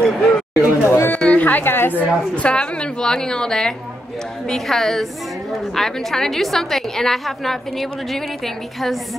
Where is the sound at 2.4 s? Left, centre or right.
Left; by 7.5 s centre.